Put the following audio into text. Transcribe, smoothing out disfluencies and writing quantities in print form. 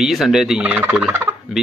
20 अंडे दिए हैं कुल।